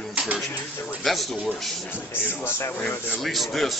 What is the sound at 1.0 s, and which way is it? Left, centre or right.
Speech, centre.